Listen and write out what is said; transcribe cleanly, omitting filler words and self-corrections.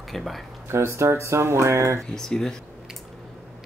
Okay, bye. Gotta start somewhere. Can you see this?